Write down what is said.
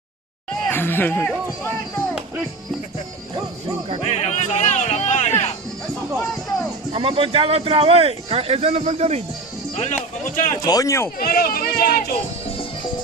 Mira, abusador, la falla. Vamos a poncharlo otra vez. Ese no fue el torito. Está loco, muchacho. Coño. Está loco, muchacho.